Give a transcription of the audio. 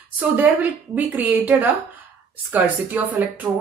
So there will be created a scarcity of electron.